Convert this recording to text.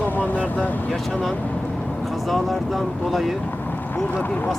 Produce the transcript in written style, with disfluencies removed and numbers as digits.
Zamanlarda yaşanan kazalardan dolayı burada bir